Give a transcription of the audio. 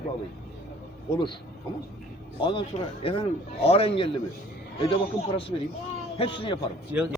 Bağlayayım. Olur. Tamam. Ondan sonra efendim ağır engelli mi? Evde bakım parası vereyim. Hepsini yaparım.